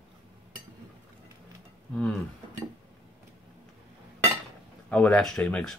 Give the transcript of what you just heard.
I would ask J-Migs.